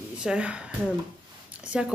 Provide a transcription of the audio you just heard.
Cioè, sia.